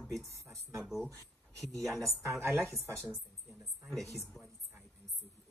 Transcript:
Bit fashionable. He understands. I like his fashion sense. He understands that his body type, and so he